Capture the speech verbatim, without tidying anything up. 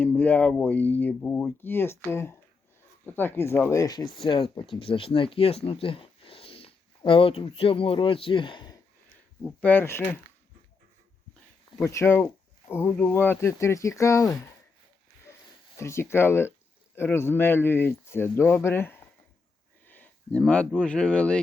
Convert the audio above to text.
Мляво її будуть їсти, то так і залишиться, потім почне киснути. А от у цьому році вперше почав годувати тритікале. Тритікале розмелюється добре, нема дуже великих.